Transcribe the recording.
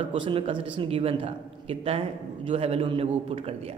Question में concentration given था कितना है, जो है वैल्यू हमने वो पुट कर दिया।